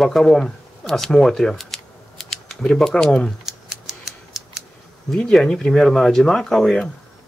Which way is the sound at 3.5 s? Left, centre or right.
Centre.